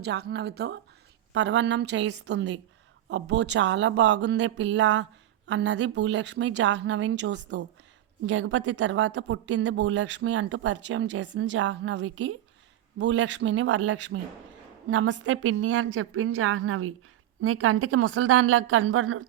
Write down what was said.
జాహ్నవితో పరవన్నం చేయిస్తుంది. అబ్బో చాలా బాగుందే పిల్ల అన్నది భూలక్ష్మి జాహ్నవిని చూస్తూ. జగపతి తర్వాత పుట్టింది భూలక్ష్మి అంటూ పరిచయం చేసింది జాహ్నవికి భూలక్ష్మిని వరలక్ష్మి. నమస్తే పిన్ని అని చెప్పింది జాహ్నవి. నీ కంటికి ముసల్దానిలాగా.